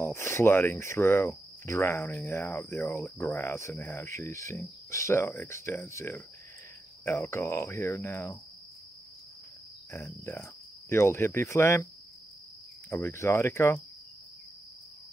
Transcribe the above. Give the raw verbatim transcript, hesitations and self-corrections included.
All flooding through, drowning out the old grass and hashish scene. So extensive alcohol here now. And uh, the old hippie flame of Exotica.